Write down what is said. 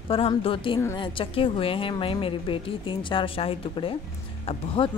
पर हम 2-3 चखे हुए हैं, मैं मेरी बेटी, 3-4 शाही टुकड़े। अब बहुत।